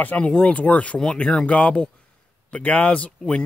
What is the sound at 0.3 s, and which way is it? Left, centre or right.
Speech, centre.